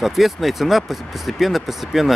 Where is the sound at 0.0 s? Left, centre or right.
Centre.